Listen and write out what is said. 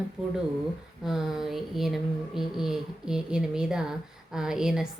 అప్పుడు ఈయన మీద ఈయన.